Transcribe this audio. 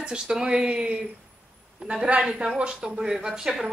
Что мы на грани того, чтобы вообще.